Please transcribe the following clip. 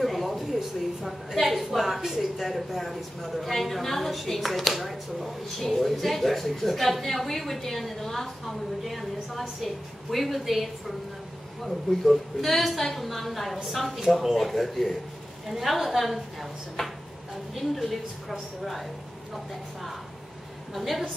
Well, obviously, if Mark said that about his mother, And another she thing, exaggerates a lot. She Well, exaggerates. That's exactly. But now we were down there, the last time we were down there, as I said, we were there from the what, We got Thursday to Monday or something like that, yeah. And Alison, Linda lives across the road, not that far. I never